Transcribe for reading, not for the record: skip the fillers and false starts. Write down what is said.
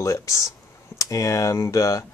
Lips. And